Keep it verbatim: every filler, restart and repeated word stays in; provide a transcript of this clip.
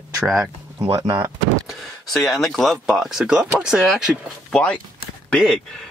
Track and whatnot. So yeah, and the glove box. The glove box is actually quite big.